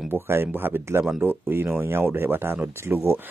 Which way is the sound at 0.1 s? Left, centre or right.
Right.